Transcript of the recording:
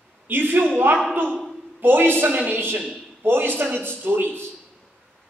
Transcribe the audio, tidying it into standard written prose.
If you want to poison a nation, poison its stories.